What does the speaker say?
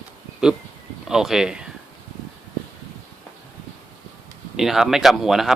ปึ๊บ โอเค นี่นะครับ ไม่กลับหัวนะครับ